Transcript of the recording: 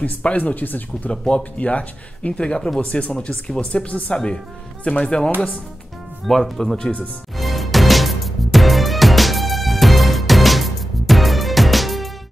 Principais notícias de cultura pop e arte e entregar para você são notícias que você precisa saber. Sem mais delongas, bora para as notícias.